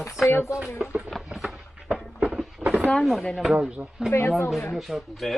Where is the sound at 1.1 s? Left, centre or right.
Centre.